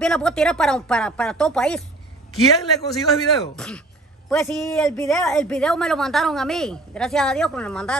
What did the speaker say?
Bien la puedo tirar para todo país. ¿Quién le consiguió ese video? Pues sí, el video me lo mandaron a mí. Gracias a Dios que me lo mandaron.